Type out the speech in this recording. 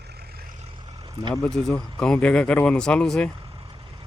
આ બધું જો ઘઉં ભેગા કરવાનું ચાલુ છે.